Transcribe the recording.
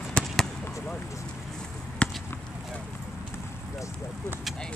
That's a life. You gotta push it.